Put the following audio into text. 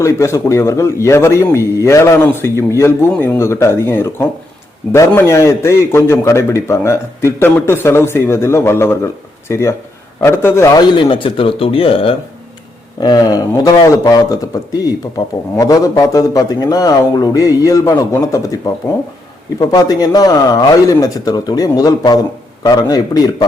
பேசக்கூடியவர்கள். எவரையும் ஏளனம் செய்யும் இயல்பும் இவங்க கிட்ட அதிகம் இருக்கும். தர்ம நியாயத்தை கொஞ்சம் கடைபிடிப்பாங்க. திட்டமிட்டு செலவு செய்வதில் வல்லவர்கள். சரியா? அடுத்தது ஆயிலை நட்சத்திரத்துடைய முதலாவது பாதத்தை பற்றி இப்போ பார்ப்போம். முதல்ல பார்த்தது பார்த்தீங்கன்னா அவங்களுடைய இயல்பான குணத்தை பற்றி பார்ப்போம். இப்போ பார்த்தீங்கன்னா ஆயிலை நட்சத்திரத்துடைய முதல் பாதம் காரங்க எப்படி இருப்பாங்க?